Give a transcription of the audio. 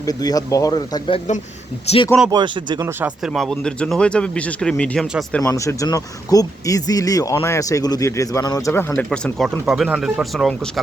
দুই হাত বহরের থাকবে, একদম যে কোনো বয়সের যে কোনো স্বাস্থ্যের মা বোনদের জন্য হয়ে যাবে, বিশেষ করে মিডিয়াম স্বাস্থ্যের মানুষের জন্য খুব ইজিলি অনায়াসে এগুলো দিয়ে ড্রেস বানানো যাবে। 100% কটন পাবেন, 100% অঙ্কুশ।